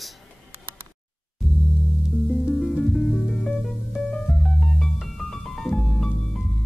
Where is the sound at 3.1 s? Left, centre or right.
Centre.